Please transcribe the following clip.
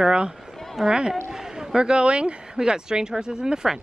Girl. All right. We're going. We got strange horses in the front.